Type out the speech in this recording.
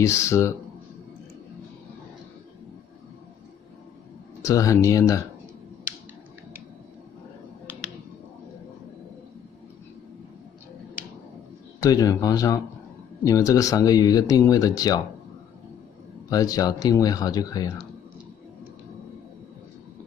丝，这个很粘的。对准方向，因为这个三个有一个定位的角，把角定位好就可以了。